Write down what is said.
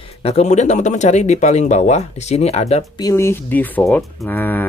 Nah, kemudian teman-teman cari di paling bawah, di sini ada pilih default. Nah,